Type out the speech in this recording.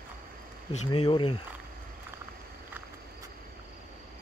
Zmijorin.